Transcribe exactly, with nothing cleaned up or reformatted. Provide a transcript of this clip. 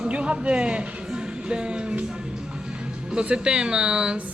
You have the the Você tem as.